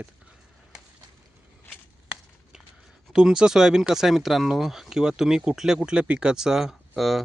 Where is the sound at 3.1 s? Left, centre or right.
Centre.